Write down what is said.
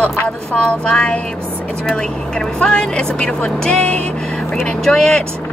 All the fall vibes. It's really gonna be fun. It's a beautiful day. We're gonna enjoy it.